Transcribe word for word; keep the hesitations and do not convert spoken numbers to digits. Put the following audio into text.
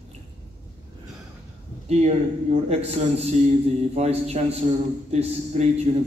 Dear Your Excellency, the Vice Chancellor of this great university.